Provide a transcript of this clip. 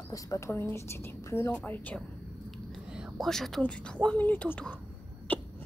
Que c'est pas 3 minutes, c'était plus long. Allez, ciao. Quoi, j'ai attendu 3 minutes en tout.